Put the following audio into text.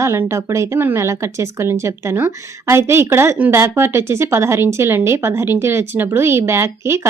అలాంటప్పుడు అయితే మనం ఎలా కట్ చేసుకోవాలని చెప్తాను. అయితే ఇక్కడ బ్యాక్ పార్ట్ వచ్చేసి 16 ఇంచీలండి. 16 ఇంచీలు వచ్చినప్పుడు ఈ బ్యాక్కి